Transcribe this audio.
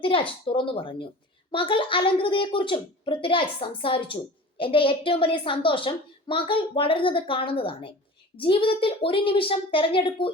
പൃഥ്വിരാജ് തുറന്നു പറഞ്ഞു. മകൾ അലങ്കൃതയെക്കുറിച്ചും പൃഥ്വിരാജ് സംസാരിച്ചു. എന്റെ ഏറ്റവും വലിയ സന്തോഷം മകൾ വളരുന്നത് കാണുന്നതാണ്. ജീവിതത്തിൽ ഒരു നിമിഷം തെരഞ്ഞെടുക്കൂ.